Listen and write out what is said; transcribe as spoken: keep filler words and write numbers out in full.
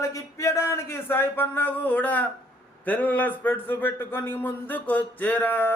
ఇప్పడానికి సాయిపన్న కూడా తెల్ల స్పెట్స్ పెట్టుకొని ముందుకొచ్చేరా.